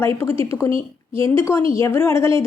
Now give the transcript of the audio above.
వైపుకు తిప్పుకుని ఎందుకు అని ఎవరూ అడగలేదు.